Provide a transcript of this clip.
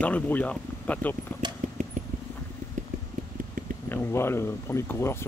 Dans le brouillard, pas top. Et on voit le premier coureur sur